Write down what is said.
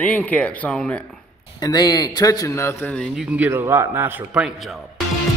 End caps on it, and they ain't touching nothing, and you can get a lot nicer paint job.